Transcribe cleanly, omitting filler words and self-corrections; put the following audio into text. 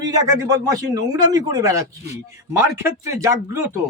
ডাকাতি বদমাশি নোংরামি করে বেড়াচ্ছি, মার ক্ষেত্রে জাগ্রত।